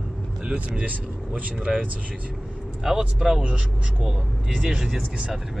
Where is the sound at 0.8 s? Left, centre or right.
Right.